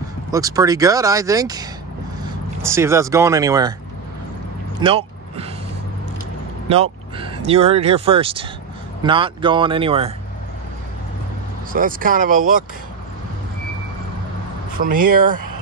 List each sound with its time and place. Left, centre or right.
0.3 s speech: centre
4.7 s vehicle: centre
6.7 s speech: centre
11.7 s speech: right
14.8 s speech: right